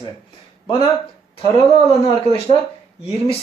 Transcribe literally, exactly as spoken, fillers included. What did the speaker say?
Bana taralı alanı arkadaşlar yirmi.